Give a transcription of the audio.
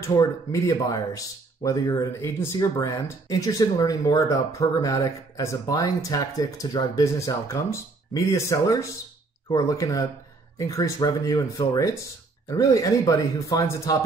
Toward media buyers, whether you're an agency or brand, interested in learning more about programmatic as a buying tactic to drive business outcomes, media sellers who are looking at increased revenue and fill rates, and really anybody who finds the topic.